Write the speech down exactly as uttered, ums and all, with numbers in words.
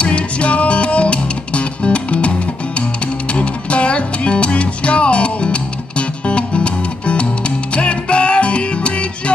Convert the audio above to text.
Bridge, y'all. Take me back to the bridge, y'all. Take me back to the bridge, y'all.